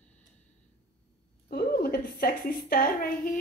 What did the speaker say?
Ooh, look at the sexy stud right here.